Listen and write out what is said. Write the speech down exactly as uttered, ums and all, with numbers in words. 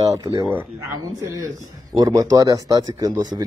Băiatule, mă. Am înțeles. Următoarea stație când o să.